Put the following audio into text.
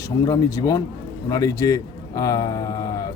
সংগ্রামী জীবন, ওনার এই যে